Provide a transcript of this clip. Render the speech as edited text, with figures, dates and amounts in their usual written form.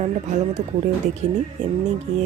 আমরা ভালো মতো ঘুরেও দেখিনি, এমনি গিয়ে।